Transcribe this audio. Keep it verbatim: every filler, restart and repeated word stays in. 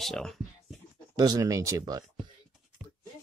So those are the main two, but.